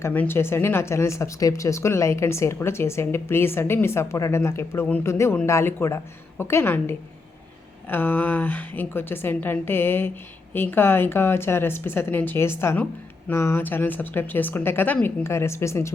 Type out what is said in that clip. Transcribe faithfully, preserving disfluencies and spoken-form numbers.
Comment చేసేయండి. నా channel subscribe చేసుకుని like and share కూడా చేసేయండి ప్లీజ్ అండి. మీ సపోర్ట్ అనేది నాకు ఎప్పుడు ఉంటుంది, ఉండాలి కూడా. ఓకేనా అండి? ఇంకొచ్చేసి ఏంటంటే ఇంకా ఇంకా చాలా రెసిపీస్ అయితే నేను చేస్తాను. నా ఛానల్ సబ్స్క్రైబ్ చేసుకుంటే కదా మీకు ఇంకా రెసిపీస్ నేను.